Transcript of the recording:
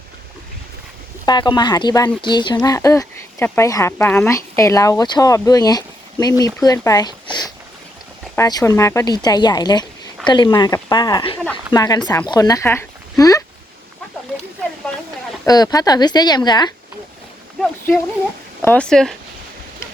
ป้าก็มาหาที่บ้านเมื่อกี้ชวนว่า เออ จะไปหาปลาไหมแต่เราก็ชอบด้วยไง ไม่มีเพื่อนไป ป้าชวนมาก็ดีใจใหญ่เลย ก็เลยมากับป้า มากันสามคนนะคะหืม เออพระต่อพิเศษใหญ่มั้ยคะ อ๋อเสือ